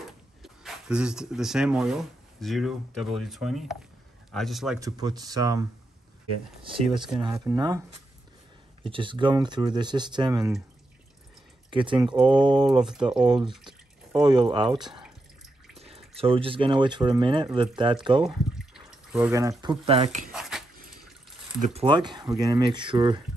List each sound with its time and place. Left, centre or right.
0.4 s speech: centre
6.9 s speech: centre
7.2 s speech: centre
8.8 s speech: centre
11.7 s speech: centre
15.8 s a sound: centre
16.2 s speech: centre
18.6 s drip: centre; by 20.3 s right
20.3 s dog: centre
21.5 s speech: centre